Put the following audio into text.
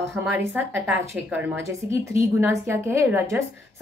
हमारे साथ अटैच है कर्मा। जैसे कि 3 गुनास क्या क्या है, रजस,